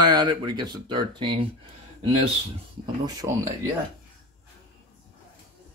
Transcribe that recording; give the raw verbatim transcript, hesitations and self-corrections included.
Eye on it when it gets to thirteen. And this, I'm not showing that yet.